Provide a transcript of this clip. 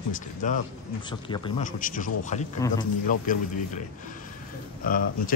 Мыслить, да, ну, все-таки я понимаю, что очень тяжело уходить, когда ты не играл первые две игры. Но